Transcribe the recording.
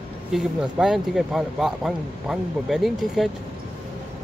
Hier gibt es das Bayern-Ticket, Brandenburg-Berlin-Ticket.